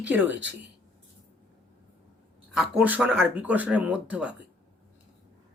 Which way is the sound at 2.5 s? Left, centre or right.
Centre.